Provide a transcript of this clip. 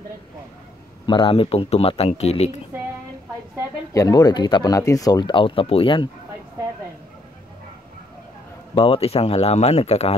Marami pong tumatangkilik. Yan po, nakikita po natin, sold out na po yan. Bawat isang halaman nagkakahalaga.